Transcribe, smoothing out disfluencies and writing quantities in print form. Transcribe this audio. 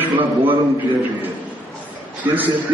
Colaboram no dia a dia. Tenho certeza.